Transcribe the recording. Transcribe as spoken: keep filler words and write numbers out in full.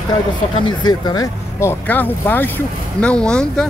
Atrás da sua camiseta, né? Ó, carro baixo não anda.